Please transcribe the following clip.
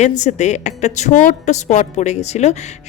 লেন্সেতে একটা ছোট্ট স্পট পড়ে গেছিলো।